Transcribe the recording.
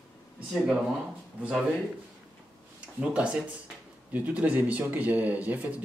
Ici également, vous avez nos cassettes de toutes les émissions que j'ai faites.